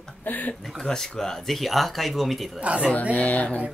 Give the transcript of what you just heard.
ね、詳しくはぜひアーカイブを見ていただいて。そうだね、本。